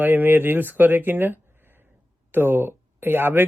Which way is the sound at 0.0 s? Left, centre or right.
Right.